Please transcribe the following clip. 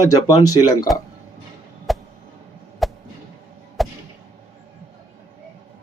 Japan, Sri Lanka.